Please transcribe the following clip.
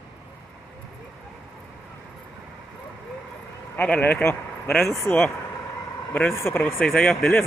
Ó, galera, aqui, ó. Brasil Sul, ó. Brasil Sul pra vocês aí, ó, beleza?